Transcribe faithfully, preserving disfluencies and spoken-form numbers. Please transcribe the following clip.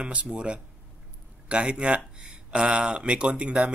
Mas mura. Kahit nga uh, may konting damage.